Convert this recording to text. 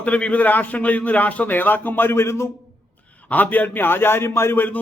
വിവിധ രാഷ്ട്രങ്ങളിൽ നിന്ന് രാഷ്ട്ര നേതാക്കന്മാർ വരുന്നു, ആധ്യാത്മിക ആചാര്യന്മാർ വരുന്നു.